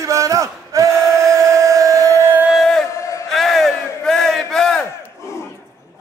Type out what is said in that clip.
Über Nacht. Ey, ey, Baby!